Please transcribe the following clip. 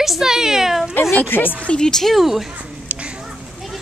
I am. And make Chris believe you too.